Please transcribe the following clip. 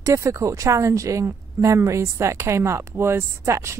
Difficult, challenging memories that came up was actually